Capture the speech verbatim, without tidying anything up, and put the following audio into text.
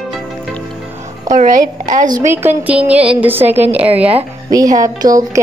Alright, as we continue in the second area, we have twelve.